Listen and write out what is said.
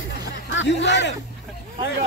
You let him.